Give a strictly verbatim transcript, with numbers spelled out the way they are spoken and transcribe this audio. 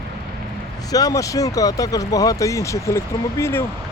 Ця машинка, а також багато інших електромобілів.